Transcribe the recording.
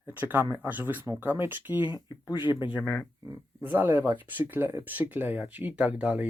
Czekamy, aż wyschną kamyczki i później będziemy zalewać, przyklejać i tak dalej.